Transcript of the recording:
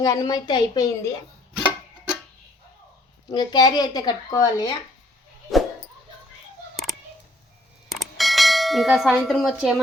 ఇంకా అన్నం అయితే అయిపోయింది. ఇంకా క్యారీ అయితే కట్టుకోవాలి. ఇంకా సాయంత్రం వచ్చి.